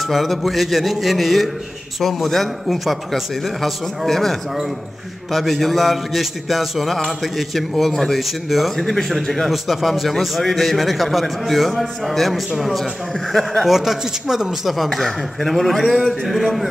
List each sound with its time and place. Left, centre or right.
0.0 s a man's voice: centre
13.7 s a man's voice: centre